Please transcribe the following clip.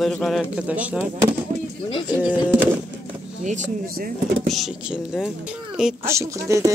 Var arkadaşlar. Ne için güzel? Bu şekilde. Evet, bu şekilde de.